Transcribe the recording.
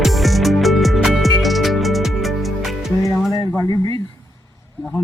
তো এই আমাদের বালি ব্রিজ এখন।